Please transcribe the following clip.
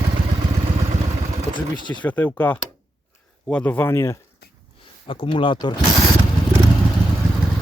Oczywiście światełka, ładowanie, akumulator.